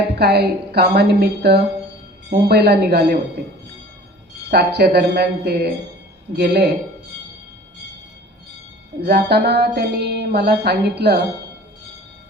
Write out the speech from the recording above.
काय कामानिमित्त मुंबईला निघाले होते. 7च्या दरम्यान ते गेले. जाताना त्यांनी मला सांगितलं.